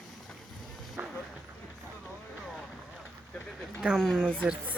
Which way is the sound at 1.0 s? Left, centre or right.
Right.